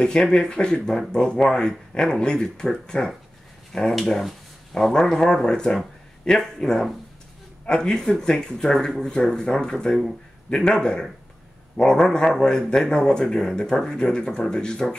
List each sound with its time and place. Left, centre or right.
0.0 s speech: centre
3.9 s speech: centre